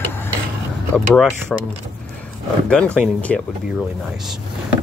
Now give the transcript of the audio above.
A brush from a gun cleaning kit would be really nice.